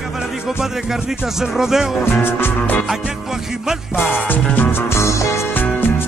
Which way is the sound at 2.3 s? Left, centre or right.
Left.